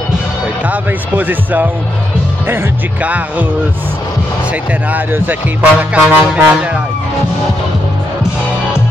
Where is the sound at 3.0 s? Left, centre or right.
Centre.